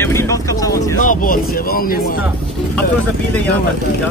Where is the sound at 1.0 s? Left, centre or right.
Left.